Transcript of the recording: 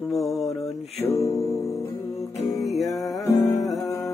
Monon shukia.